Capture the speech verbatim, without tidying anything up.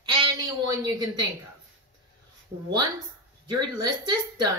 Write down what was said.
Anyone you can think of. Once your list is done,